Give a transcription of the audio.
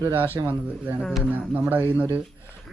ഒരു ആശയം വന്നത്. ഇതാണ് തന്നെ നമ്മുടെ കയ്യിൽ നിന്നൊരു.